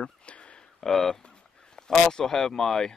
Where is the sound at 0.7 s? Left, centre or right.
Centre.